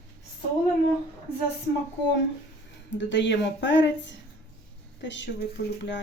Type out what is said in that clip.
Солимо за смаком, додаємо перець, те, що ви полюбляєте.